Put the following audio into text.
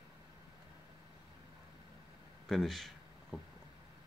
Finish.